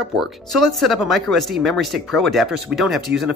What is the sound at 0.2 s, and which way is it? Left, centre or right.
Speech, centre.